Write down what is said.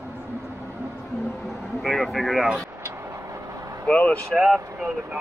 I'm gonna go figure it out. Well, the shaft to go to the